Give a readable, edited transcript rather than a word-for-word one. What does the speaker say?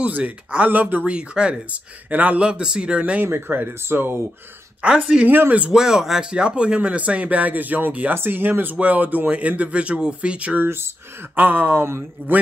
Music, I love to read credits and I love to see their name in credits. So I see him as well. Actually, I put him in the same bag as Yoongi. I see him as well doing individual features. When